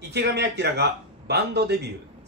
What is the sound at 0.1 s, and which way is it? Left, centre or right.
A man's voice, right.